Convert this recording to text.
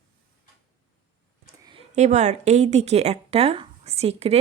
এবার এই দিকে একটা সিক্রেট।